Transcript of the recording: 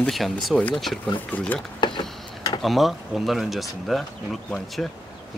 Kendisi o yüzden çırpınıp duracak. Ama ondan öncesinde unutmayın ki.